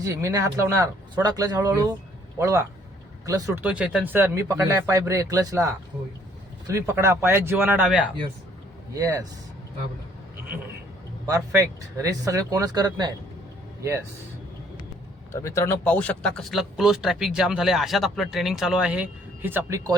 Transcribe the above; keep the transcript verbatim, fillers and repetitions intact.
जी, मी नाही हात लावणार. सोडा क्लच हळूहळू, वळवा. क्लच सुटतोय चैतन सर, मी पकडलाय Yes. पाय ब्रेक क्लचला. होय. तुम्ही पकडा, पायात जीवाना डाव्या. येस. येस. दाबला. परफेक्ट. रेस सगळे कोणच करत नाहीत. येस. तर मित्रांनो, पाहू शकता कसलं close traffic jam झालंय. अशात आपलं ट्रेनिंग चालू आहे. हीच आपली.